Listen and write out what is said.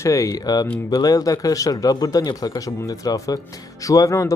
Şey, Belial'da arkadaşlar rubber'dan yapılıyor arkadaşlar bunun etrafı. Şu hayvan.